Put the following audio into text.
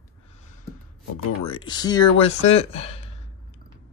We'll go right here with it.